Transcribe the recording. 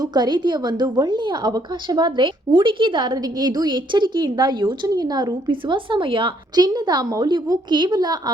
ಖರೀದಿಯ ಒಂದು ಒಳ್ಳೆಯ ಅವಕಾಶವಾದ್ರೆ, ಹೂಡಿಕೆದಾರರಿಗೆ ಇದು ಎಚ್ಚರಿಕೆಯಿಂದ ಯೋಜನೆಯನ್ನ ರೂಪಿಸುವ ಸಮಯ. ಚಿನ್ನದ ಮೌಲ್ಯವು ಕೇವಲ